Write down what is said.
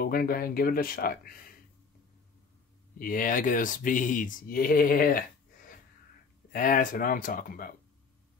We're going to go ahead and give it a shot. Yeah, look at those speeds. Yeah. That's what I'm talking about.